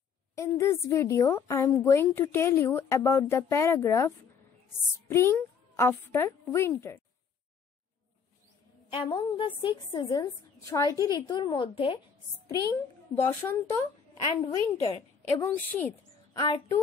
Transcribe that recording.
In this video, I am going to tell you about the paragraph Spring After Winter. Among the six seasons, ছয়টি ঋতুর মধ্যে spring Basanta and winter এবং শীত আর two.